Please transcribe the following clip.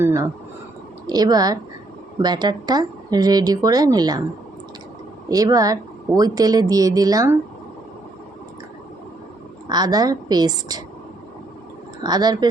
এবার ব্যাটারটা রেডি করে নিলাম। এবার ওই তেলে দিয়ে দিলাম আদার পেস্ট। আদার পেস্ট।